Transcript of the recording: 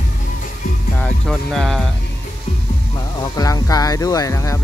ประชาชน มาออกกำลังกายด้วยนะครับ